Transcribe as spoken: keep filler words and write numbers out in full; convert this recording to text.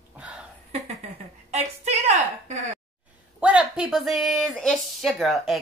Xtina. What up, peoples? Is it's your girl.